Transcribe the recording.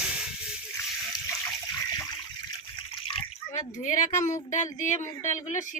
এবার ধুয়ে রাখা মুগ ডাল দিয়ে মুগ ডালগুলো।